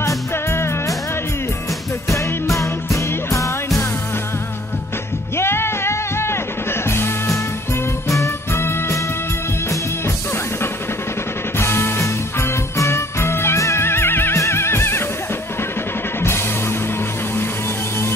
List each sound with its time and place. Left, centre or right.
0.0 s music: left
2.5 s music: left
5.4 s music: left
8.1 s music: left
8.6 s music: left
11.5 s music: left
16.2 s music: left